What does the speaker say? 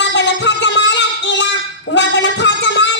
वाघनखाचा मारा केला, वाघनखाचा मारा.